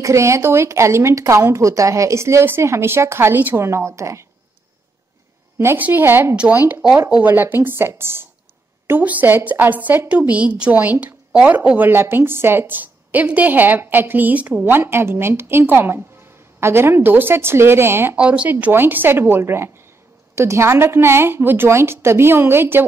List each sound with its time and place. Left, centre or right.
0.0 s speech: right
5.8 s a woman's voice: right
6.3 s a woman's voice: centre; by 18.1 s right
18.1 s a woman's voice: centre